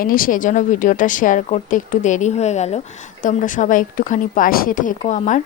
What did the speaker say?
সেই জন্য ভিডিওটা শেয়ার করতে একটু দেরি হয়ে গেল। তোমরা সবাই একটুখানি পাশে থেকো আমার।